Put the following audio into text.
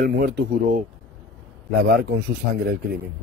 El muerto juró lavar con su sangre el crimen.